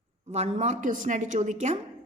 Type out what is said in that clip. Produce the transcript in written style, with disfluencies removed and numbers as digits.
1 mark question ആയിട്ട് ചോദിക്കാം.